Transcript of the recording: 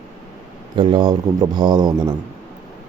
എല്ലാവർക്കും പ്രഭാതവന്ദനം.